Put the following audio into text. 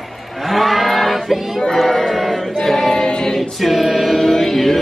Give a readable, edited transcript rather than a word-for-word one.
Happy birthday to you.